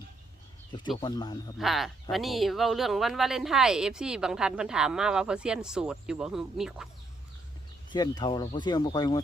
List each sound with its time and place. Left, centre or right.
0.7 s speech: centre
1.5 s speech: centre
7.9 s speech: centre